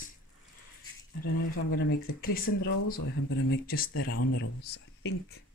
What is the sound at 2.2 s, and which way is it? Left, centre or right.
Speech, left.